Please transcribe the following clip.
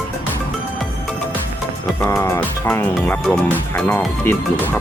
แล้วก็ช่องรับลมภายนอกที่หนูเข้า